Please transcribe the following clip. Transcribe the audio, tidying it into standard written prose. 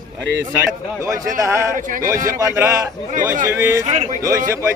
अरे 60, 210, 215, 220, 225.